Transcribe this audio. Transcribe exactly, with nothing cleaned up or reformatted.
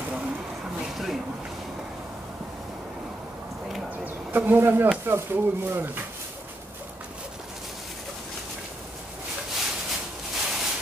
Samo ih trujemo. Sad moram ja staviti ovo i moja ne znam.